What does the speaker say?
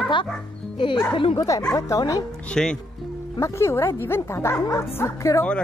E per lungo tempo, Tony? Sì. Ma che ora è diventata uno zucchero. Ora.